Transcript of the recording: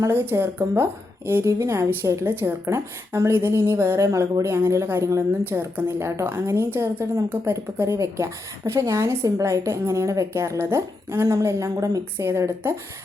മുളക് ചേർക്കുമ്പോൾ എരിവിനാവശ്യമായിട്ടുള്ള ചേർക്കണം. നമ്മൾ ഇതിൽ ഇനി വേറെ മുളക് പൊടി അങ്ങനെയുള്ള കാര്യങ്ങളൊന്നും ചേർക്കുന്നില്ല കേട്ടോ. അങ്ങനെയും ചേർത്തിട്ട് നമുക്ക് പരിപ്പ് കറി വെക്കാം. പക്ഷേ ഞാൻ സിമ്പിളായിട്ട് ഇങ്ങനെയാണ് വെക്കാറുള്ളത്. അങ്ങനെ നമ്മളെല്ലാം കൂടെ മിക്സ് ചെയ്തെടുത്ത്.